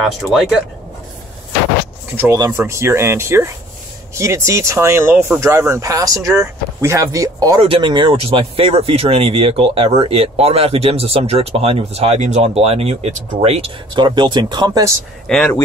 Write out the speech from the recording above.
Like it. Control them from here and here. Heated seats, high and low for driver and passenger. We have the auto dimming mirror, which is my favorite feature in any vehicle ever. It automatically dims if some jerks behind you with his high beams on, blinding you. It's great. It's got a built-in compass, and we